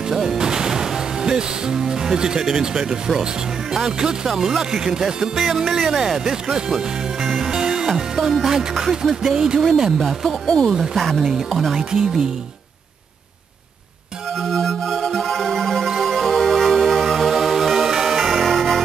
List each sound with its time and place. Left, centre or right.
0.1 s music: centre
3.7 s speech: centre
10.4 s speech: centre
11.1 s speech: centre
14.3 s music: centre
18.3 s music: centre